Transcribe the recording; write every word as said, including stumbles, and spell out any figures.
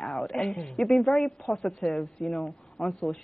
Out. And you've been very positive, you know, on social.